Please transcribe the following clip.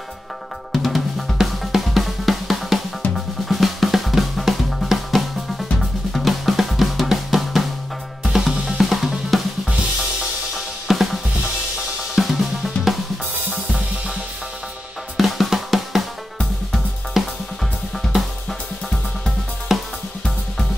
(no speech)